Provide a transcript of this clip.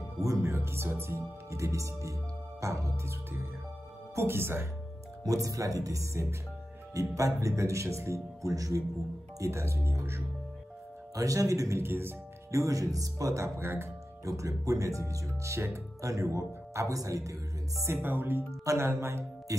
Rumè ki sòti, li te deside pa monte sou teren an. Poukisa? Motif la li te senp, li pa t vle pèdi chans li pou l jwe pou Etazini yon jou. An janvye 2015, li rejwenn Sparta Prague, yon klèb premyè divizyon tchèk an Ewòp. Apre sa li te rejwenn Saint Pauli an Almay e.